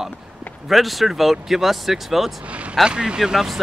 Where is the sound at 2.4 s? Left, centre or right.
Right.